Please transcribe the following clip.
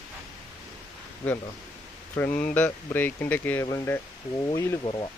ഇത് കണ്ടോ, front ബ്രേക്കിന്റെ കേബിളിന്റെ oil കുറവാണ്.